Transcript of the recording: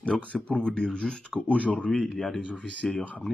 Donc c'est pour vous dire juste que aujourd'hui il y a des officiers yoo xam ne.